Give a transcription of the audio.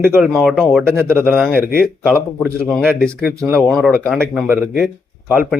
திண்டுக்கல் மாவட்டம் ஒட்டஞ்சத்திரத்தில் தாங்க இருக்குது. கலப்பு பிடிச்சிருக்கவங்க டிஸ்கிரிப்ஷனில் ஓனரோட கான்டாக்ட் நம்பர் இருக்குது, கால் பண்ணி.